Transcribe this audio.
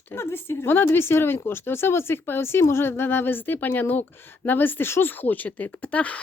На 200 гривень. Вона 200 гривень коштує. Оце оці можна навести панянок, навести що схочете, пташок.